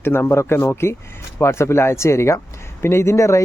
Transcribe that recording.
നമ്പറൊക്കെ നോക്കി വാട്സപ്പിൽ അയച്ചു തരിക. പിന്നെ ഇതിന്റെ